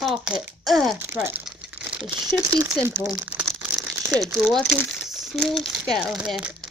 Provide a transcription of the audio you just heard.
Carpet. Ugh, right. It should be simple. Should. We're working small scale here.